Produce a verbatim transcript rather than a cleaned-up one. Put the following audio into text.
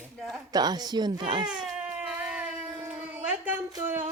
Taas yun, taas. Welcome to.